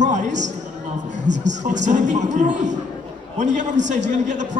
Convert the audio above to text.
Prize. Love it. It's going to be great. When you get up on stage, you're going to get the prize.